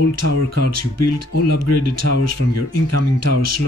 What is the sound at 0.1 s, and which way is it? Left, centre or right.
Speech, right.